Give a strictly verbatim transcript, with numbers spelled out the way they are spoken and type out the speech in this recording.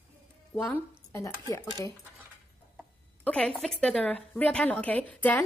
One and here, okay. Okay, fix the, the rear panel, okay. Then.